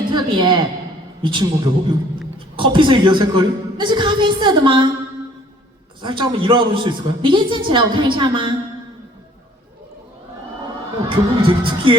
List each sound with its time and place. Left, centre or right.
0.1 s a woman's voice: centre
6.0 s a man's voice: centre
11.1 s a man's voice: right